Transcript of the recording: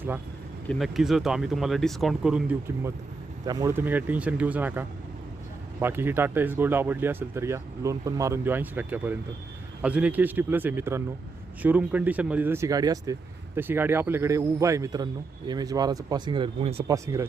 की नक्कीच होतो, आम्ही तुम्हाला डिस्काउंट करून देऊ किंमत. त्यामुळे तुम्ही काही टेन्शन घेऊच नका. बाकी ही टाटा एस गोल्ड आवडली असेल तर या, लोन पण मारून देऊ 80 टक्क्यापर्यंत. अजून एक HT plus आहे मित्रांनो. शोरूम कंडिशनमध्ये जशी गाडी असते तशी गाडी आपल्याकडे उभा आहे मित्रांनो. MH 12चं पासिंग राहील, पुण्याचं पासिंग राहील.